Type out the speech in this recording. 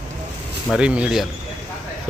మరీ మీడియాలు.